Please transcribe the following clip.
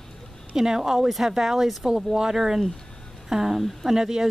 You know, always have valleys full of water, and I know the